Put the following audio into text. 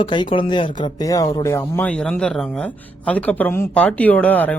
கை குழந்தையா இருக்கிறப்பயே அவருடைய அம்மா இறந்துடுறாங்க. அதுக்கப்புறமும் பாட்டியோட